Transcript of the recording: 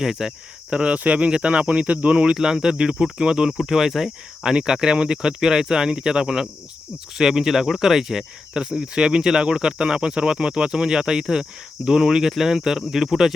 घ्यायचा आहे. तर सोयाबीन घेताना आपण इथं दोन ओळीतलं अंतर 1.5 फूट किंवा 2 फूट ठेवायचं आहे आणि काकऱ्यामध्ये खत पेरायचं आणि त्याच्यात आपण सोयाबीनची लागवड करायची आहे. तर सोयाबीनची लागवड करताना आपण सर्वात महत्त्वाचं म्हणजे आता इथं दोन ओळी घेतल्यानंतर 1.5 फुटाची.